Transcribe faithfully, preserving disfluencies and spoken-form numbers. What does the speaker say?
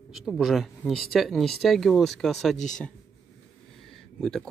Чтобы уже не, стя... не стягивалось, когда садись. Будет.